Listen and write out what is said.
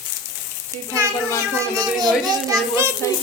તીર્થંકર માથું ને બધું ધોઈ દીધું છે, વોશ થઈ.